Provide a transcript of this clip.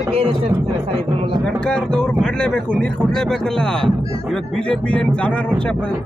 ಏನು ಎಚ್ಚರಿಸ್ತೀರಾ ಸರ್ ಇದ್ರ ಮೂಲಕ? ಸರ್ಕಾರದವ್ರು ಮಾಡಲೇಬೇಕು, ನೀರು ಕೊಡಲೇಬೇಕಲ್ಲ. ಇವತ್ತು BJP ಏನು ಸಾವಿರಾರು ವರ್ಷ.